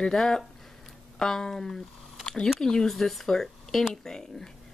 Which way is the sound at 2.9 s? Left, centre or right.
Centre.